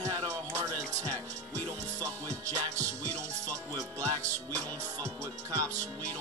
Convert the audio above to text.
Had a heart attack. We don't fuck with jacks, we don't fuck with blacks, we don't fuck with cops, we don't.